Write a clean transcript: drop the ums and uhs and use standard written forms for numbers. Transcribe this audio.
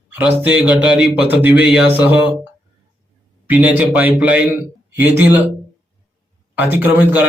रस्ते, गटारी, पथदिवे यासह पिण्याचे पाईपलाईन, येथील अतिक्रमित.